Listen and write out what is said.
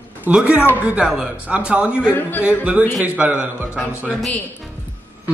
Look at how good that looks. I'm telling you, it literally tastes better than it looks, honestly. For me.